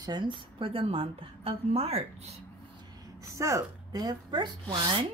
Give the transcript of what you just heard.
For the month of March. So the first one.